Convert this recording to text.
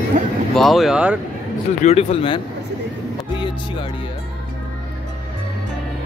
वाह यार, this is beautiful man. अभी ये अच्छी गाड़ी है।